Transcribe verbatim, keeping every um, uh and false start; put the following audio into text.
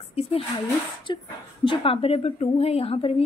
इसमें हाईएस्ट जो पावर है वो टू है, यहाँ पर भी।